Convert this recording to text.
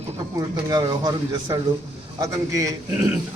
కుట్రపూరితంగా వ్యవహారం చేస్తాడు. అతనికి.